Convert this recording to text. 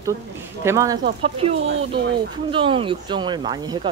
또 대만에서 파피오도 품종 육종을 많이 해가지고.